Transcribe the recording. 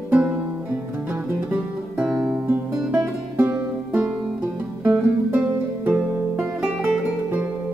(no speech)